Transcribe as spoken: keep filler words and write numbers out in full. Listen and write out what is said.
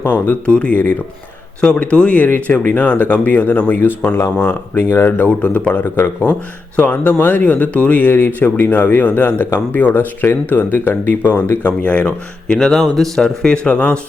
வந்து துரு ஏறிடும். ஸோ அப்படி துரு ஏறிடுச்சு அப்படின்னா அந்த கம்பியை வந்து நம்ம யூஸ் பண்ணலாமா அப்படிங்கிற டவுட் வந்து பலருக்கு இருக்கும். ஸோ அந்த மாதிரி வந்து துரு ஏறிடுச்சு அப்படின்னாவே வந்து அந்த கம்பியோட ஸ்ட்ரென்த் வந்து கண்டிப்பாக வந்து கம்மியாயிரும். என்னதான் வந்து சர்ஃபேஸில் தான்.